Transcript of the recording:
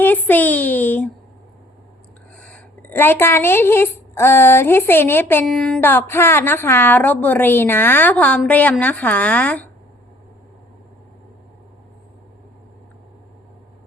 ที่สี่ รายการนี้ที่สี่นี้เป็นดอกธาตุนะคะลพบุรีนะ พร้อมเรียมนะคะ